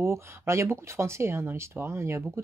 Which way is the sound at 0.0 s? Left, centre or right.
Right.